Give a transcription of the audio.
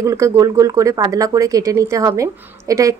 এগুলোকে গোল গোল করে পাতলা করে কেটে নিতে হবে। এটা।